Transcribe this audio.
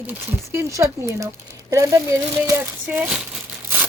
দিচ্ছি, স্ক্রিনশট নিয়ে নাও। এটা একটা মেরুনে যাচ্ছে।